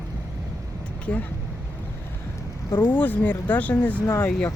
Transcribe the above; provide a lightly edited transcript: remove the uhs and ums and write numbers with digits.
Таке розмір, навіть не знаю, як.